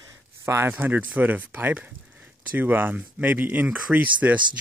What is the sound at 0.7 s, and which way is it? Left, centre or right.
Speech, right.